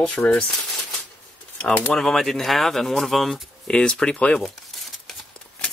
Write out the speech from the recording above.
Ultra Rares. One of them I didn't have, and one of them is pretty playable.